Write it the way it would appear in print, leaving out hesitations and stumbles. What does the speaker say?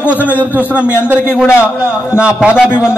కోసం ఎదురు చూస్తున్న మీ అందరికీ కూడా నా పాదాభివందనాలు.